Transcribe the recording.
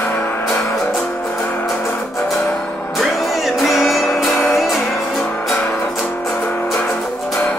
Brittany.